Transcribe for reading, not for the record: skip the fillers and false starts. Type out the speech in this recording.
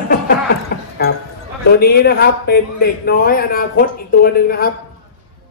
ครับ ตัวนี้นะครับเป็นเด็กน้อยอนาคตอีกตัวหนึ่งนะครับ